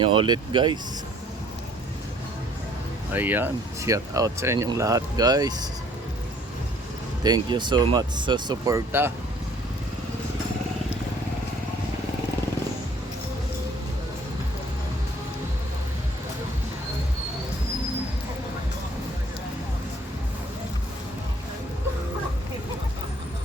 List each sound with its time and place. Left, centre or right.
0.0 s speech: centre
3.1 s speech: centre
7.3 s speech: centre